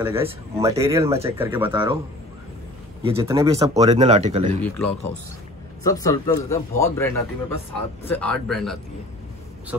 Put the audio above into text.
Guys material मैं check करके बता रहा हूँ, ये जितने भी सब ओरिजिनल आर्टिकल है। ये क्लॉक हाउस सब सरप्लस होता है, बहुत ब्रांड आती है मेरे पास, 7 से 8 ब्रांड आती है।